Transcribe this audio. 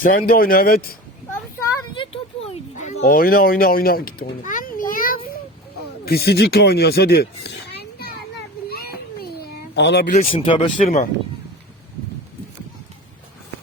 Sen de oyna evet. Baba sadece top oynayacağım. Oyna oyna oyna. Git oyna. Ben miyav. Pisicik oynuyoruz hadi. Ben de alabilir miyim? Alabilirsin tövbe.